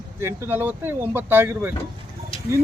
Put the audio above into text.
8:40, 9 ಆಗಿರಬೇಕು.